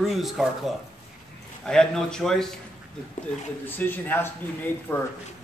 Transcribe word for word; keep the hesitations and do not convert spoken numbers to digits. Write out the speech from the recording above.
Cruz Car Club. I had no choice. The, the, the decision has to be made for.